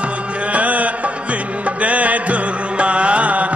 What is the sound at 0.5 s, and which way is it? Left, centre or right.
Music, right.